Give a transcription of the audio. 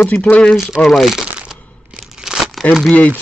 Multiplayers are like NBA.